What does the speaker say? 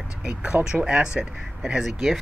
A cultural asset that has a gift.